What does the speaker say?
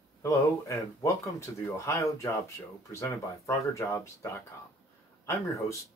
Hello, and welcome to the Ohio Job Show presented by FroggerJobs.com. I'm your host,